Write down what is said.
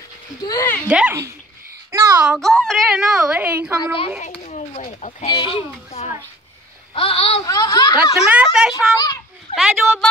Dang. No, go over there. No, it ain't coming over here. Okay. Got the man face on. Better do a.